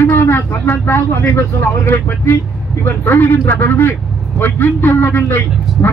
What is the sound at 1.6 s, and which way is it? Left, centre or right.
A man's voice, left.